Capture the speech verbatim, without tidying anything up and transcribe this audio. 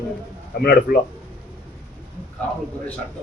தமிழ்நாடு ஃபுல்லாக. காவல்துறை சட்டம்.